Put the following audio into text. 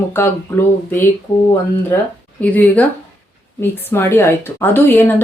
ಮುಖ ಗ್ಲೋ ಬೇಕು ಅಂದ್ರೆ ಇದು ಈಗ ಮಿಕ್ಸ್ ಮಾಡಿ ಆಯಿತು. ಅದು ಏನಂದ್ರೆ.